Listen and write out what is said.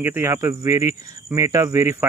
तो यहाँ पे मेटा वेरीफाइड।